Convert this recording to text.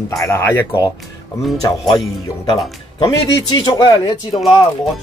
大啦嚇一個，咁就可以用得啦。咁呢啲枝竹咧，你都知道啦，我。